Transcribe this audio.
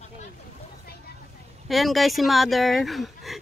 Ayan guys, si Mother.